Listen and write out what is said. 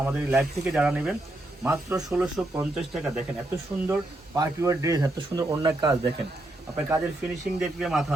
আমাদের লাইভ থেকে যারা নেবেন মাত্র 1650 টাকা। দেখেন এত সুন্দর party wear dress, এত সুন্দর ওড়নার কাজ, দেখেন আপনার কাজের ফিনিশিং দেখলে মাথা।